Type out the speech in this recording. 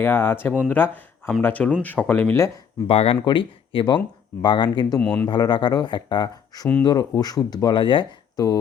আছে বন্ধুরা, আমরা চলুন সকলে মিলে বাগান করি এবং বাগান কিন্তু মন ভালো রাখারও একটা সুন্দর ওষুধ বলা যায়। তো।